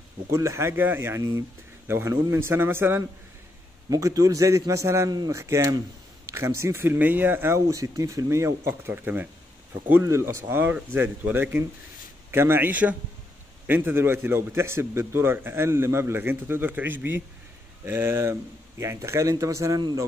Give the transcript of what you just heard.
وكل حاجة يعني لو هنقول من سنة مثلا ممكن تقول زادت مثلا كام، 50% أو 60% وأكتر كمان. فكل الأسعار زادت، ولكن كمعيشة انت دلوقتي لو بتحسب بالدولار أقل مبلغ انت تقدر تعيش بيه، يعني تخيل انت مثلا لو.